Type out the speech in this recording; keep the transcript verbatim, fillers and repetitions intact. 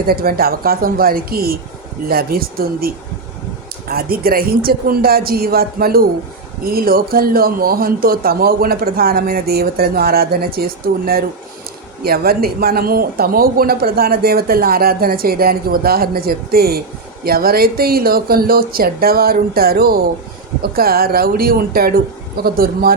అవకాశం వారికి లభిస్తుంది. అది గ్రహించకుండా జీవాత్మలు ఈ లోకంలో మోహంతో తమోగుణ ప్రధానమైన దేవతలను ఆరాధన చేస్తూ ఉన్నారు. ఎవరిని మనము తమోగుణ ప్రధాన దేవతలను ఆరాధన చేయడానికి ఉదాహరణ చెప్తే, ఎవరైతే ఈ లోకంలో చెడ్డవారు ఉంటారో, ఒక రౌడీ ఉంటాడు, ఒక దుర్మార్గుడు.